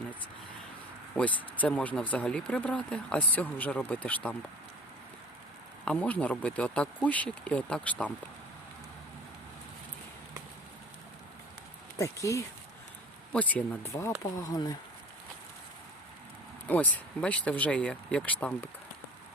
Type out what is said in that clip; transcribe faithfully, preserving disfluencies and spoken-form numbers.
Ось, це можна взагалі прибрати, а з цього вже робити штамп. А можна робити отак кущик і отак штамп. Такі. Ось є на два пагони. Ось, бачите, вже є як штампик.